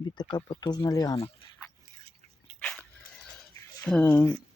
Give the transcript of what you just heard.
Така потужна ліана.